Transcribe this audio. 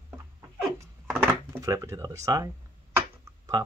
Flip it to the other side. Pop.